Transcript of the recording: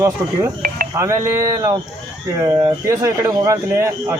ಕೊಟ್ಟಿವಿ. ಆಮೇಲೆ ನಾವು PSI ಕಡೆ ಹೋಗಂತಲೇ.